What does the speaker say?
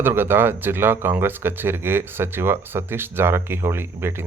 ಚಿತ್ರದುರ್ಗದ ಜಿಲ್ಲಾ ಕಾಂಗ್ರೆಸ್ ಕಚೇರಿಗೆ ಸಚಿವ ಸತೀಶ್ ಜಾರಕಿಹೊಳಿ ಭೇಟಿ.